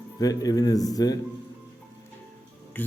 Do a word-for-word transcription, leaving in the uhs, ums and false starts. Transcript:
Ve evinizde